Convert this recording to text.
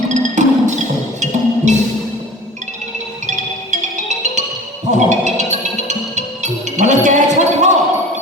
พ่อ มาละแกฉันพ่อ